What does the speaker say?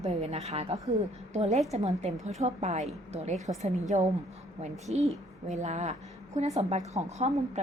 นะคะก็คือตัวเลขจำนวนเต็มทั่วๆไป ตัวเลขทศนิยม วันที่ เวลา คุณสมบัติของข้อมูลประ